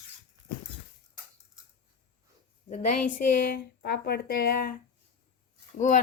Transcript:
દહીં છે, પાપડ તળ્યા, ગુવાર.